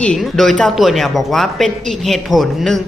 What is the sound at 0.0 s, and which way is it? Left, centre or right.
Speech, centre.